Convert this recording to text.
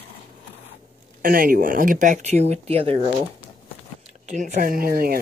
A 91. I'll get back to you with the other roll. Didn't find anything.